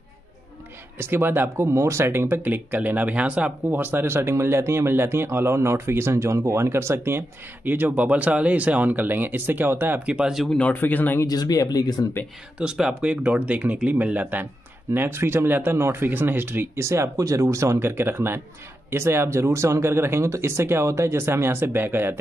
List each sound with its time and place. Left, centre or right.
0.9 s speech: right
1.7 s speech: right
2.0 s speech: right
10.0 s speech: centre
10.3 s speech: centre
10.6 s a man's voice: left
11.2 s speech: left
12.5 s speech: centre
15.0 s speech: right